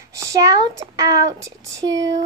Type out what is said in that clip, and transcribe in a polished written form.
Shout out to